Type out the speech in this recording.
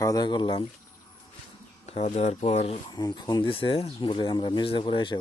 খাওয়া দাওয়া করলাম। খাওয়া দাওয়ার পর ফোন দিছে, বলে আমরা মির্জাপুরে এসে।